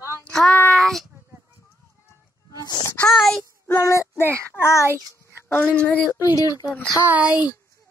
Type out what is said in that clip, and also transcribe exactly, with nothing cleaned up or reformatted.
Hi hi, നമ്മള് hi, നമ്മളിന്നൊരു video എടുക്കാണ്. Hi.